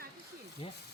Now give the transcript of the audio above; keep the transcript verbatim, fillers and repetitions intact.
예?